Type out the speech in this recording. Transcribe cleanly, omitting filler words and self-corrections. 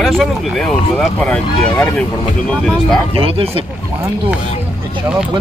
Esos son los videos, ¿verdad? Para que agarren información donde está. Yo desde cuando echaba.